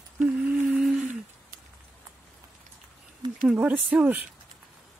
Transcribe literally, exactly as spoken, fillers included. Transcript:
Барсюш.